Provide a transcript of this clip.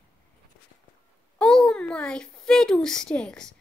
Oh my fiddlesticks!